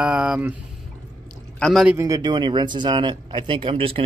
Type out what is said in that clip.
I'm not even going to do any rinses on it. I think I'm just going